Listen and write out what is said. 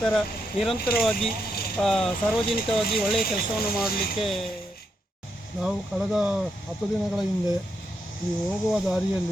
ಥರ ನಿರಂತರವಾಗಿ ಸಾರ್ವಜನಿಕವಾಗಿ ಒಳ್ಳೆಯ ಕೆಲಸವನ್ನು ಮಾಡಲಿಕ್ಕೆ. ನಾವು ಕಳೆದ 10 ದಿನಗಳ ಹಿಂದೆ ಈ ಹೋಗುವ ದಾರಿಯಲ್ಲಿ.